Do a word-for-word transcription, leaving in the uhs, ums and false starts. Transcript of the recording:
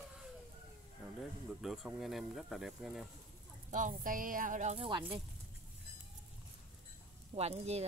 Đế cũng được được không nghe anh em, rất là đẹp nha anh em. Đo một cây, đo cái hoành đi. Hoành gì?